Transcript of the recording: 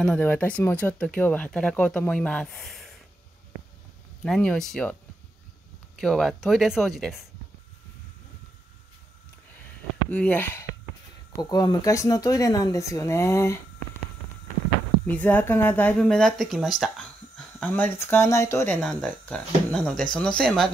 なので私もちょっと今日は働こうと思います。何をしよう。今日はトイレ掃除です。うえ、ここは昔のトイレなんですよね。水垢がだいぶ目立ってきました。あんまり使わないトイレなんだから、なのでそのせいもある。